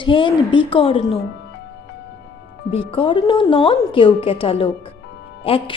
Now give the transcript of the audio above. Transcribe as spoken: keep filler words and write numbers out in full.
ওঠেন বিকর্ণ। বিকর্ণ নন কেউ ক্যাটালগ এক।